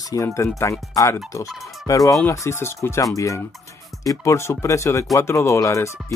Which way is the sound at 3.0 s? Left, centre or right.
Left.